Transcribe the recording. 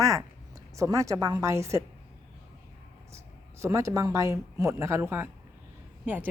มาก ส่วนมากจะบางใบเสร็จ ส่วนมากจะบางใบหมดนะคะ ลูกค้า เนี่ยจะ